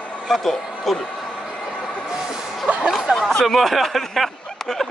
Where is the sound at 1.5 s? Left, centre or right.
Left.